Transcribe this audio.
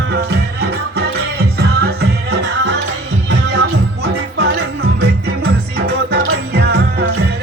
అయ్యా ముప్పు దీపాలెన్నో పెట్టి మురిసిపోతావయ్యా.